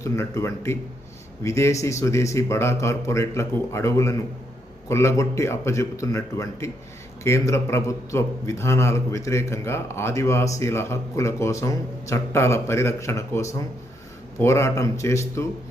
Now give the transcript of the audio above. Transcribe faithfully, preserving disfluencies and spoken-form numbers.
తున్నటువంటి విదేశీ స్వదేశీ బడా కార్పొరేట్లకు అడవులను కొల్లగొట్టి అప్పజెపుతున్నటువంటి కేంద్ర ప్రభుత్వ విధానాలకు వ్యతిరేకంగా ఆదివాసీల హక్కుల కోసం, చట్టాల పరిరక్షణ కోసం పోరాటం చేస్తూ.